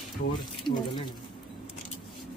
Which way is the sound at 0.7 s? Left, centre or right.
Centre.